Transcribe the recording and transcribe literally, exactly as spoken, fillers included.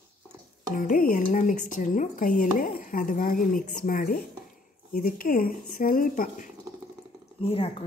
ನೋಡಿ, ಎಲ್ಲ ಮಿಕ್ಸ್ಚರ್ನು ಕೈಯಲ್ಲೇ ಹದವಾಗಿ ಮಿಕ್ಸ್ ಮಾಡಿ ಇದಕ್ಕೆ ಸ್ವಲ್ಪ ನೀರು ಹಾಕೊಳ್ಳಿ.